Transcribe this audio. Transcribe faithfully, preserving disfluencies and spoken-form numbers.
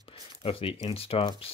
of the end stops.